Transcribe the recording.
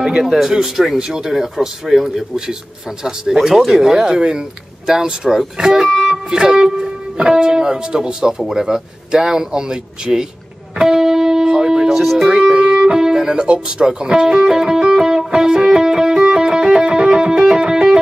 I get the two strings. You're doing it across three, aren't you? Which is fantastic. I told you, yeah. I'm doing downstroke. So if you take two notes, double stop or whatever, down on the G, hybrid on the just three, B, then an upstroke on the G again. That's it.